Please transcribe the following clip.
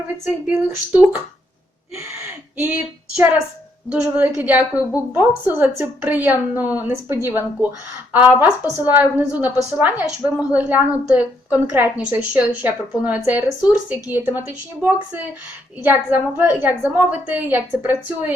Від цих білих штук. І ще раз дуже велике дякую Букбоксу за цю приємну несподіванку. А вас посилаю внизу на посилання, щоб ви могли глянути конкретніше, що ще пропонує цей ресурс, які є тематичні бокси, як замовити, як це працює.